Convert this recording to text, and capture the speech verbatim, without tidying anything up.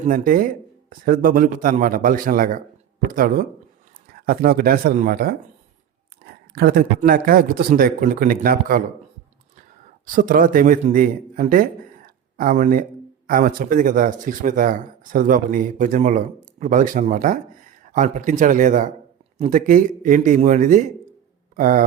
ఏంటంటే శరత్ బాబు మళ్ళీ పుడతా అనమాట, బాలకృష్ణ లాగా పుడతాడు. అతను ఒక డాన్సర్ అనమాట. కానీ అతను పుట్టినాక గుర్తొస్తుంటాయి కొన్ని కొన్ని జ్ఞాపకాలు. సో తర్వాత ఏమవుతుంది అంటే ఆమెని ఆమె చంపింది కదా సిల్క్ స్మిత శరత్ బాబుని పోయిన జన్మలో, ఇప్పుడు బాలకృష్ణ అనమాట. ఆమె పట్టించాడా లేదా, ఇంతకీ ఏంటి ఈ మూవీ అనేది.